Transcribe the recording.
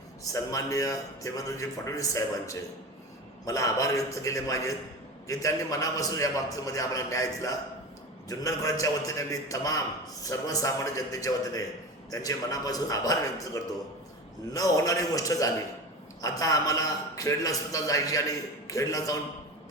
सन्माननीय देवेंद्रजी फडणवीस साहेबांचे मला आभार व्यक्त केले पाहिजेत की त्यांनी मनापासून या बाबतीमध्ये आम्हाला न्याय दिला. जुन्नरकरांच्या वतीने मी तमाम सर्वसामान्य जनतेच्या वतीने त्यांचे मनापासून आभार व्यक्त करतो. न होणारी गोष्ट झाली. आता आम्हाला खेडला सुद्धा जायची आणि खेडला जाऊन.